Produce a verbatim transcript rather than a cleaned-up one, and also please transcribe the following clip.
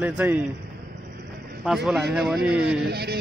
चाहिँ पाँच बल हान्यो भने।